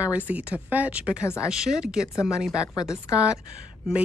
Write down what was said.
My receipt to Fetch because I should get some money back for the Scott.